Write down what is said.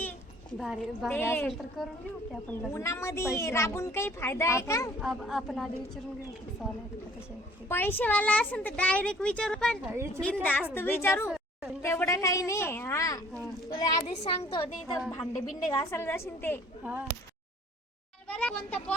भारी भारी असेल तर करून घेऊ की आपण लग्न. उन्हामध्ये राबून काही फायदा आहे का? आपण आधी विचारून घेऊ की सवाल आहेत का कसे आहेत ते. पैसेवाला असेल तर डायरेक्ट विचारू पण. विचारू. बिनधास्त विचारू, तेवढं काही नाही. हा, तुला आधीच सांगतो, नाही तर भांडे बिंडे घासायला जाशील ते. हा. बरं, कोणता?